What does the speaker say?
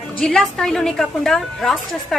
జిల్లా స్థాయిలోనే కాకుండా రాష్ట్ర స్థాయి.